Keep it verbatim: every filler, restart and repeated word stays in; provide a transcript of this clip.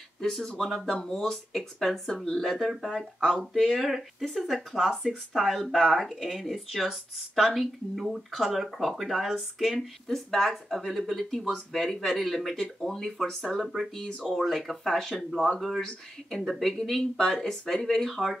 This is one of the most expensive leather bag out there. This is a classic style bag and it's just stunning nude color crocodile skin. This bag's availability was very, very limited, only for celebrities or like a fashion bloggers in the beginning, but it's very, very hard.